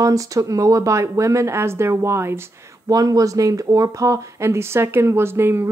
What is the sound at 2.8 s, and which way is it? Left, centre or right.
Speech, right.